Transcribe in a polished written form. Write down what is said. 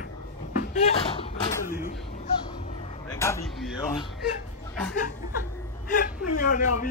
Reka video ĩyo.